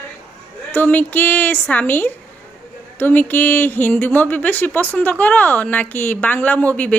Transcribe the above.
তুমি কি সামির, তুমি কি হিন্দি মুভি বেশি পছন্দ করো নাকি বাংলা মুভি?